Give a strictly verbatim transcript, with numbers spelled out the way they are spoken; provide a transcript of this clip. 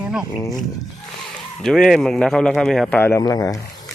Mm. Joey, magnakaw lang kami ha. Paalam lang ha.